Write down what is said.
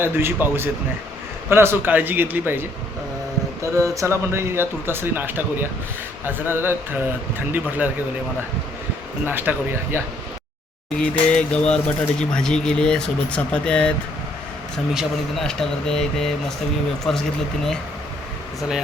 त्या दिवशी पाऊस येत नाही, पण असो, काळजी घेतली पाहिजे. तर चला मंडळी, या तुर्तास तरी नाश्ता करूया. आज जरा जरा थंडी भरल्यासारखे झाली मला, पण नाश्ता करूया या. इथे गवार बटाट्याची भाजी केली आहे, सोबत चपात्या आहेत. समीक्षा पण इथे नाश्ता करते. इथे मस्त वेफर्स घेतले तिने. चला.